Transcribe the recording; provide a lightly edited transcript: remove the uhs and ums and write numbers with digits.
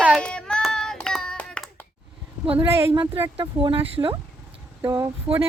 বন্ধুরা, এইমাত্র একটা ফোন আসলো, তো ফোনে।